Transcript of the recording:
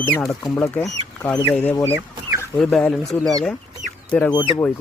ഇത് നടക്കുമ്പോഴൊക്കെ കാല് ഇതേപോലെ ഒരു ബാലൻസും ഇല്ലാതെ പിറകോട്ട് പോയി.